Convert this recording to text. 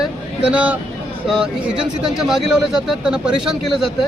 त्यांना एजन्सी त्यांच्या मागे लावल्या जातात, त्यांना परेशान केलं जात आहे.